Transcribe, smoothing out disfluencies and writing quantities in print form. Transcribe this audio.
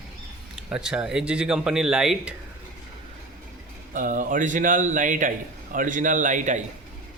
আচ্ছা, এইচজিজি কোম্পানির light, original night eye, original light eye.